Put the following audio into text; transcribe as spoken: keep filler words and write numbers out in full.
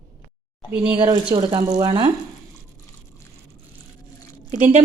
Vinegar ഒഴിച്ചു കൊടുക്കാൻ പോവുകയാണ്. ഇതിന്റെ.